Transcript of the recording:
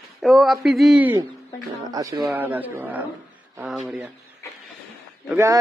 ओ आपी जी, आशीर्वाद, आशीर्वाद। हाँ, बढ़िया। तो